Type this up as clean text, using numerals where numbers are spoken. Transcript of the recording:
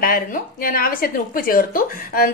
ഉണ്ടായിരുന്നു. ഞാൻ ആവശ്യത്തിന് ഉപ്പ് ചേർത്തു.